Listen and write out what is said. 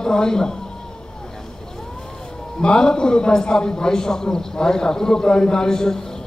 प्रहरीमा मानवको रूपमा स्थापित भइसक्नु भएका पूर्व प्रहरी महानिरीक्षक।